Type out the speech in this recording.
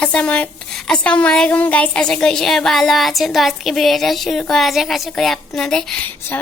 আসসালামু আলাইকুম গাইস, আশা করি সবাই ভালো আছেন। তো আজকে ভিডিওটা শুরু করা যাক। আশা করি আপনাদের সবাই।